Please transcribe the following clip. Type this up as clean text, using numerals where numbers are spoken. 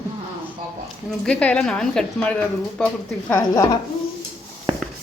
ನುಗ್ಗೆಕಾಯಿ ಎಲ್ಲ ನಾನು ಕಟ್ ಮಾಡಿರೋದು, ರೂಪ ಕೃತಿಕ ಅಲ್ಲ.